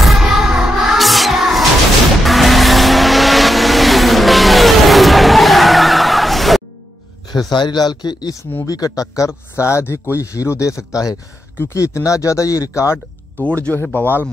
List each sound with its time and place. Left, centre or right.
0.0 s music: centre
2.2 s vehicle: centre
7.3 s speech: left
8.6 s speech: left
9.3 s speech: left
13.4 s speech: centre
13.9 s speech: left